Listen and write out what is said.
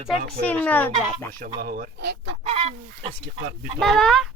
Çok şirin olacak. Maşallahı var. Eski kart bir tavuk. Baba.